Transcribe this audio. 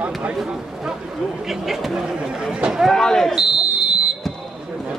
Komm, Alex!